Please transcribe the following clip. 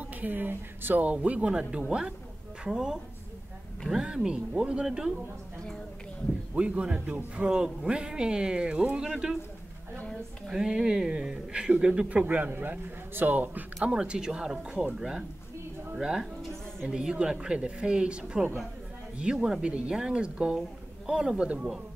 Okay, so we're gonna do what? Programming. What we gonna do? Programming. We're gonna do programming. What we gonna do? Programming. We're gonna do programming, right? So I'm gonna teach you how to code, right? Right? And then you're gonna create the face program. You're gonna be the youngest girl all over the world.